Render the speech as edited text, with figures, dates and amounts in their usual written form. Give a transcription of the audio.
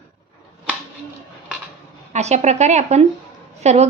अशा प्रकारे आपण सर्व.